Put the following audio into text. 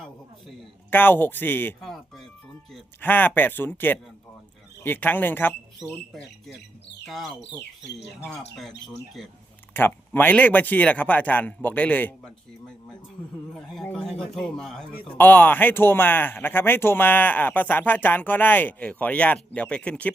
964 964 5807 5807 เจริญพรเจริญพร อีกครั้งหนึ่งครับ 087 964 5807 ครับ หมายเลขบัญชีแหละครับพระอาจารย์บอกได้เลย บัญชีไม่ให้เขาโทรมาให้เขาโทร อ๋อให้โทรมานะครับ ให้โทรมาประสานพระอาจารย์ก็ได้ขออนุญาตเดี๋ยวไปขึ้นคลิป